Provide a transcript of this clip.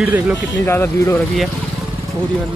भीड़ देख लो कितनी ज़्यादा भीड़ हो रखी है पूरी।